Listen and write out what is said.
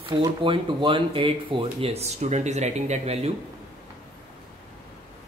4.184. Yes, student is writing that value.